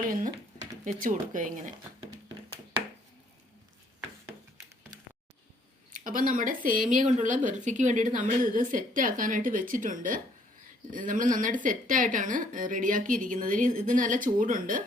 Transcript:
ഒന്ന് വെച്ച് കൊടുക്കുക ഇങ്ങനെ. അപ്പം നമ്മുടെ സേമിയ കൊണ്ടുള്ള ബർഫിക്ക് വേണ്ടിയിട്ട് നമ്മൾ ഇത് സെറ്റാക്കാനായിട്ട് വെച്ചിട്ടുണ്ട്. നമ്മൾ നന്നായിട്ട് സെറ്റായിട്ടാണ് റെഡിയാക്കിയിരിക്കുന്നത്. ഇത് നല്ല ചൂടുണ്ട്.